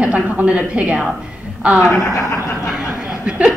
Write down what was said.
Kept on calling it a pig out.